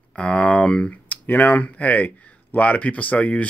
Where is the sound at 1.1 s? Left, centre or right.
Left.